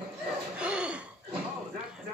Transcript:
Oh, that.